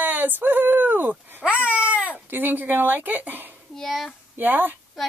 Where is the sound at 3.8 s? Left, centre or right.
Centre.